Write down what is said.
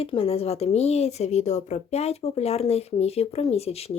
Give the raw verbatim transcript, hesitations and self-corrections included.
Мене звати Мія, і це відео про п'ять популярних міфів про місячні.